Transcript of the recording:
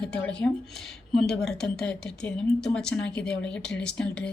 ಅವಳಿಗೆ ಮುಂದೆ ಬರುತ್ತಂತ ಹೇಳ್ತಿರ್ತೀನಿ. ತುಂಬ ಚೆನ್ನಾಗಿದೆ ಅವಳಿಗೆ ಟ್ರೆಡಿಷ್ನಲ್ ಡ್ರೆಸ್.